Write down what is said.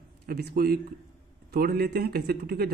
अब इसको एक तोड़ लेते हैं, कैसे टूटेगा।